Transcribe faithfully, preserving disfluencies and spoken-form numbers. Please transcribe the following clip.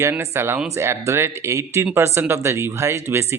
Dearness allowance at the rate eighteen percent of the revised basic.